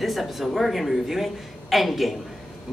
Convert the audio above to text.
This episode, we're going to be reviewing Endgame.